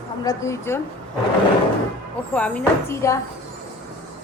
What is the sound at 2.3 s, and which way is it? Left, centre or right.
Speech, centre.